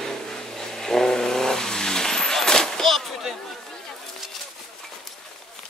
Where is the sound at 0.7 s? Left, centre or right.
Centre.